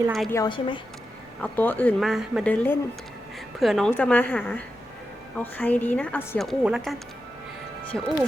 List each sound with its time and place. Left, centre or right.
0.1 s a woman's voice: centre
0.3 s a woman's voice: centre
1.4 s a woman's voice: centre
7.9 s a woman's voice: centre